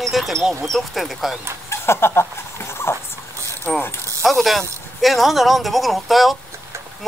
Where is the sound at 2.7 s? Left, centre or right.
Left.